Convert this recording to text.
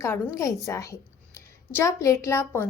काढून घ्यायचं आहे. ज्या प्लेटला आपण